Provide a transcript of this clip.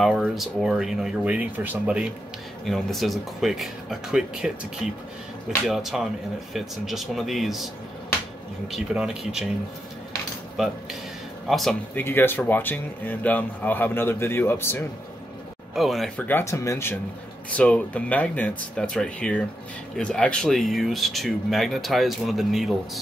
Hours, or you know, you're waiting for somebody, you know, this is a quick kit to keep with you all the time, and it fits in just one of these. You can keep it on a keychain. But awesome. Thank you guys for watching, and I'll have another video up soon. Oh, and I forgot to mention, so the magnet that's right here is actually used to magnetize one of the needles.